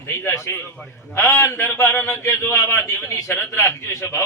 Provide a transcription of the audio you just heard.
થઈ જશે. અન દરબાર કે જો આવા દેવની શરત રાખજો. સ્વભાવ.